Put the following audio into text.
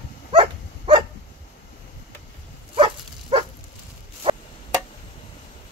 (no speech)